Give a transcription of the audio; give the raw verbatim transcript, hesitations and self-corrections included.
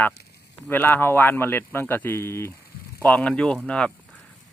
เวลาเฮาหว่านเมล็ดมันก็สิ กองกันอยู่นะครับ